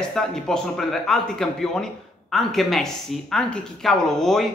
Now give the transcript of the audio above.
Gli possono prendere altri campioni, anche Messi, anche chi cavolo vuoi.